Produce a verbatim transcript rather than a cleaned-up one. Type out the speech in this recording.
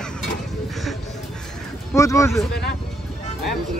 पूछ पूछ।